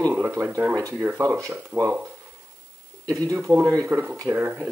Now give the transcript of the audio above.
Look like during my 2-year fellowship? Well, if you do pulmonary critical care,